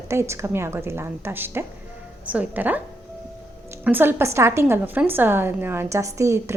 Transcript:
ಹೆಚ್ಚು ಕಮ್ಮಿ ಆಗೋದಿಲ್ಲ ಅಂತ ಅಷ್ಟೇ. ಸೊ ಈ ಥರ ಒಂದು ಸ್ವಲ್ಪ ಸ್ಟಾರ್ಟಿಂಗ್ ಅಲ್ವಾ ಫ್ರೆಂಡ್ಸ್, ಜಾಸ್ತಿ.